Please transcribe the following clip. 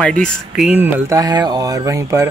Screen मिलता है और वहीं पर।